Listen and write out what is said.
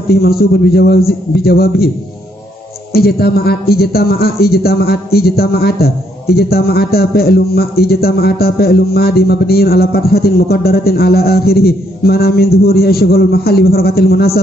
Mansubun bijawabihi. Ijtama'a, ijtama'a, ijtama'at, ijtama'ata. Ijtama'ata fi'lun madi mabniyun ala fathatin muqaddaratin ala akhirih, mana min zuhuriha isyghalul mahalli bi harakatil munasabah.